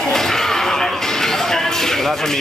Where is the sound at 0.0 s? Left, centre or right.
Centre.